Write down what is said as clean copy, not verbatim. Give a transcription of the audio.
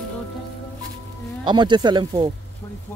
How much you sell them for?